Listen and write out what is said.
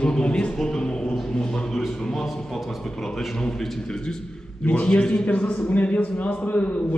Jurnalist? Propriu, nu am vrut frumos, dacă doriți filmați, în fața inspectorat aici, înăuntru este interzis. Deci este interzis, unde aveți dumneavoastră.